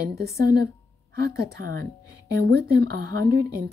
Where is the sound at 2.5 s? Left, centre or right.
Right.